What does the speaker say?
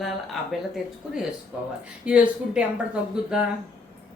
ఆ బిళ్ళ తెచ్చుకుని వేసుకోవాలి. వేసుకుంటే ఎంబడి తగ్గుద్దా?